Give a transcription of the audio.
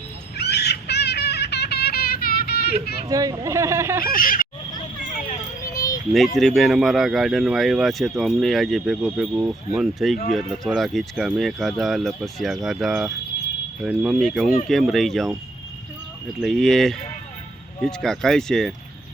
જોઈ લે. નૈત્રીબેન અમારા ગાર્ડનમાં આવ્યા છે, તો અમને આજે ભેગું ભેગું મન થઈ ગયું, એટલે થોડાક હિંચકા મેં ખાધા, લપસિયા ખાધા. હવે એની મમ્મી કે હું કેમ રહી જાઉં, એટલે એ હિંચકા ખાય છે.